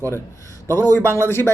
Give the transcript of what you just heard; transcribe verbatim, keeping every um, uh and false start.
করে। তখন ওই বাংলাদেশি।